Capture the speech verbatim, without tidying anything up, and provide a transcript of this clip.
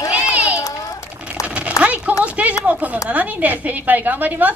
はい、このステージもこのしちにんで精一杯頑張ります。